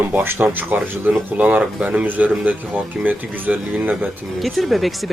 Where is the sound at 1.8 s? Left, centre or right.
Right.